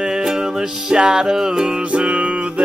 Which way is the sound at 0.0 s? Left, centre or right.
Centre.